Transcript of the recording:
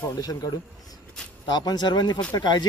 फाउंडेशनकडून. तर आपण सर्वांनी फक्त काळजी.